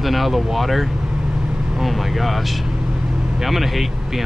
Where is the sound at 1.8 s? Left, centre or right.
Centre.